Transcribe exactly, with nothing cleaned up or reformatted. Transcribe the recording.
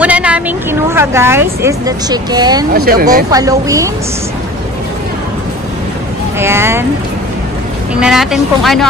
Una namin kinuha, guys, is the chicken, the buffalo wings. Ayan. Tingnan natin kung ano.